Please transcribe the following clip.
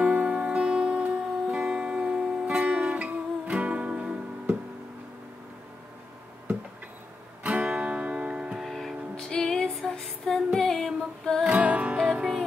Jesus, the name above every